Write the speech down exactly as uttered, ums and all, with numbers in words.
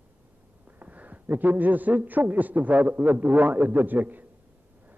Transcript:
İkincisi çok istiğfar ve dua edecek.